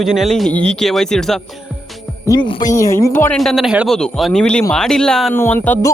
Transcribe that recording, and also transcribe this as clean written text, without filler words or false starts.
ಯೋಜನೆಯಲ್ಲಿ eKYC it's important ಅಂತಲೇ ಹೇಳ್ಬೋದು. ನೀವಿಲ್ಲಿ ಮಾಡಿಲ್ಲ ಅನ್ನುವಂಥದ್ದು.